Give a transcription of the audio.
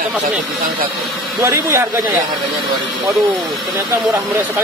Maksudnya? Satu pisang satu. 2.000 ya harganya ya? Harganya 2.000. Waduh, ternyata murah meriah sekali.